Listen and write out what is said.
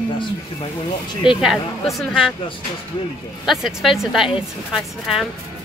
You can make one a lot cheaper. You can. Got some ham. That's really good. That's expensive, that is, the price of ham.